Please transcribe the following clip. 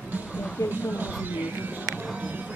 Tem aquele canalzinho.